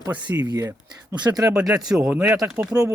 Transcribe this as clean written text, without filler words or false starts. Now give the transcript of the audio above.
Пасів є. Ну, ще треба для цього. Ну я так попробую.